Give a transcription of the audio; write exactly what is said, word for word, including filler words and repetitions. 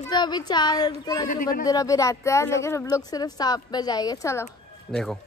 तो अभी चार तरह के मंदिर अभी रहते हैं, लेकिन हम लोग सिर्फ सांप में जाएंगे। चलो। देखो।